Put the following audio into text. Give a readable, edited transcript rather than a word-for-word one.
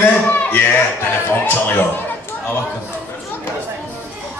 Yeah, telefon çalıyor. Ha bakın.